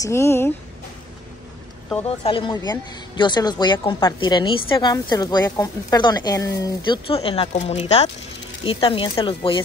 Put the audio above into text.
Sí, todo sale muy bien. Yo se los voy a compartir en Instagram, se los voy a, perdón, en YouTube, en la comunidad. Y también se los voy a